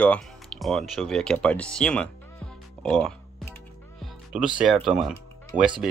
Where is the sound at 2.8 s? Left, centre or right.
Centre.